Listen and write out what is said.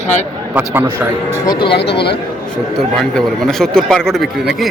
60। 55 60। 70 ভাঙতে বলে। 70 ভাঙতে বলে, মানে 70 পার করে বিক্রি নাকি?